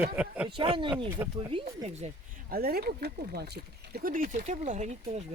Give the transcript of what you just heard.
Звичайно, ні, заповідник же ж. Але рибок ви побачите. Так от дивіться, це була гранітна ложбина.